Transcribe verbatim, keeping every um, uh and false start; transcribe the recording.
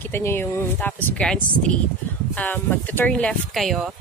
Kita nyo yung tapos Grand Street. Um, magta-turn left kayo.